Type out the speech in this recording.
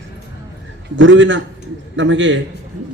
ಗುರುವಿನ ನಮಗೆ.